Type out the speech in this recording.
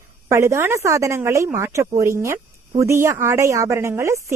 பழுதான சாதனங்களை மாற்ற போறீங்க. புதிய ஆடை ஆபரணங்களை.